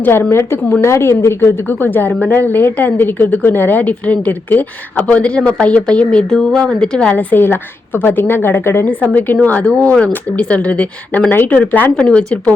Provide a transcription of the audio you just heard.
கொஞ்சம் அரை மணி நேரத்துக்கு முன்னாடி எந்திரிக்கிறதுக்கும் கொஞ்சம் அரை மணி நேரம் லேட்டாக எந்திரிக்கிறதுக்கும் நிறையா டிஃப்ரெண்ட் இருக்குது. அப்போ வந்துட்டு நம்ம பைய பைய மெதுவாக வந்துட்டு வேலை செய்யலாம். இப்போ பார்த்திங்கன்னா கடகடன்னு சமைக்கணும். அதுவும் எப்படி சொல்கிறது, நம்ம நைட் ஒரு பிளான் பண்ணி வச்சுருப்போம்.